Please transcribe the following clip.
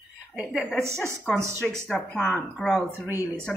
It just constricts the plant growth really. So